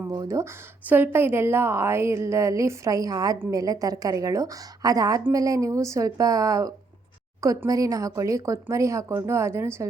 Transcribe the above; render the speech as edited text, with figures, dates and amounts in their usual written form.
ಸ್ವಲ್ಪ ಇದೆಲ್ಲ ಆಯಿಲಲ್ಲಿ ಫ್ರೈ ಆದಮೇಲೆ ತರಕಾರಿಗಳು, ಅದಾದಮೇಲೆ ನೀವು ಸ್ವಲ್ಪ ಕೊತ್ತಂಬರಿನ ಹಾಕ್ಕೊಳ್ಳಿ. ಕೊತ್ತಂಬರಿ ಹಾಕ್ಕೊಂಡು ಅದನ್ನು ಸ್ವಲ್ಪ.